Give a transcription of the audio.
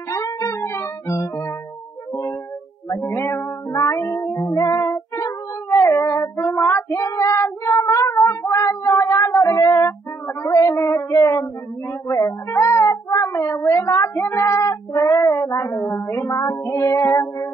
မရှင်နိုင်နဲ့ချစ်ရဲ့သူမချင်းရဲ့ညမလို့ကွာညောရလို့ရဲ့အသွေးနဲ့ကျဲညီွယ်အသေးသွမ်းမဲ့ဝေလာခြင်းနဲ့ဆွဲလာလို့ဒီမှာခင်။